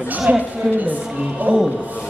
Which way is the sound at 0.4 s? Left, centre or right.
Right.